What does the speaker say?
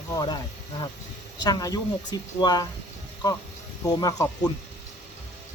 อ้อได้นะครับ ช่างอายุ 60 กว่าก็โทรมาขอบคุณ